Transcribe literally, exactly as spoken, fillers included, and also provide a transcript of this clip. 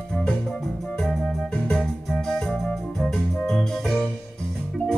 (no speech)